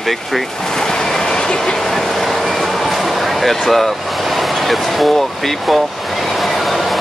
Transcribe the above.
Victory. It's full of people.